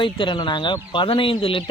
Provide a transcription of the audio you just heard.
திறனை நாங்கள் 15 லிட்டர்.